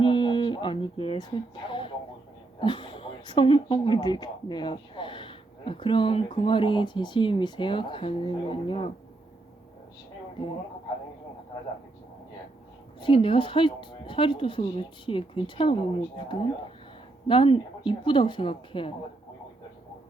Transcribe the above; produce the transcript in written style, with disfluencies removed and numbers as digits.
아니게 속마음을 들켰네요. 아, 그럼 그 말이 진심이세요? 가능은요. 네. 솔직히 내가 살이 쪄서 그렇지 괜찮아 외모거든. 난 이쁘다고 생각해.